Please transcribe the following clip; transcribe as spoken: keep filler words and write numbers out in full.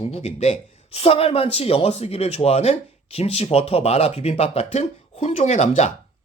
중국인데 수상할 만치 영어 쓰기를 좋아하는 김치 버터 마라 비빔밥 같은 혼종의 남자.